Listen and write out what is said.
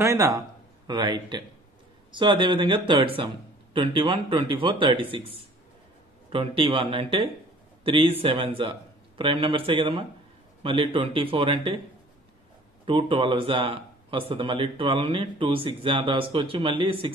అర్థమైందా? Right. So అదేవిధంగా third sum 21 24 36. 21 అంటే 3 7 జా, ప్రైమ్ నెంబర్సే కదమ్మా. మళ్ళీ 24 అంటే 2 12 జా వస్తుంది. మళ్ళీ 12ని 2 6 జా అని రాసుకోవచ్చు. మళ్ళీ 6.